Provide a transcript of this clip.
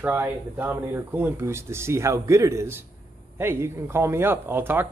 Try the Dominator Coolant Boost to see how good it is. Hey, you can call me up. I'll talk.